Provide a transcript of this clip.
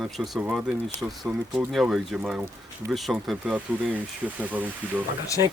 Przez owady niż od strony południowej, gdzie mają wyższą temperaturę i świetne warunki do.